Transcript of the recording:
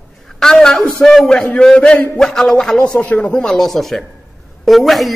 Allah u soo waxyooday wax alla waxa loo soo sheegana ruma loo soo sheegay oo waxyi.